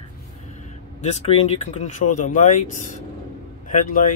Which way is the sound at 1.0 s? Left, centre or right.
Left.